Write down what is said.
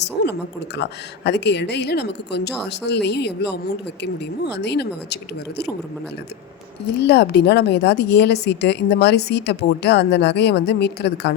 நம்ம கொடுக்கலாம். அதுக்கு இடையில நமக்கு கொஞ்சம் அசல்லையும் எவ்வளோ அமௌண்ட் வைக்க முடியுமோ அதையும் நம்ம வச்சுக்கிட்டு வர்றது ரொம்ப ரொம்ப நல்லது. இல்லை அப்படின்னா நம்ம ஏதாவது ஏல சீட்டு இந்த மாதிரி சீட்டை போட்டு அந்த நகையை வந்து மீட்கிறதுக்கான.